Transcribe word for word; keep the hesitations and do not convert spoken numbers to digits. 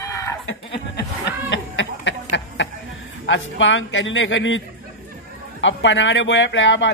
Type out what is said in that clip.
Als span, kan je niet geniet. Apa na de boy play.